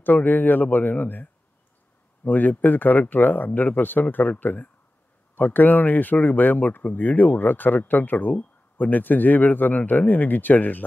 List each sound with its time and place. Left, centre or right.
0.0 s speech: left